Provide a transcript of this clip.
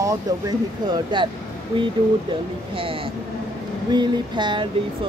All the vehicle that we do the repair, we repair.